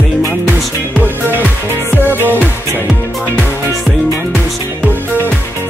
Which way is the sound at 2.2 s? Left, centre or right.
Right.